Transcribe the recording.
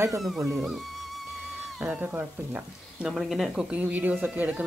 ചെറുതായിട്ടൊന്ന് പൊള്ളിയുള്ളൂ. അതൊക്കെ കുഴപ്പമില്ല. നമ്മളിങ്ങനെ കുക്കിംഗ് വീഡിയോസൊക്കെ എടുക്കുന്ന.